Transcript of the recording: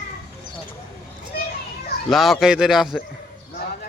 लावा काहीतरी असं.